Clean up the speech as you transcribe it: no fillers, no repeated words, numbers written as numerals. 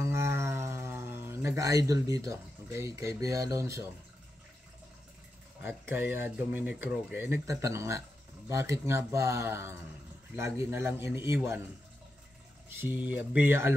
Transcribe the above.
Mga nag-idol dito, okay, kay Bea Alonzo at kay Dominic Roque, eh, nagtatanong nga, bakit nga ba lagi na lang iniiwan si Bea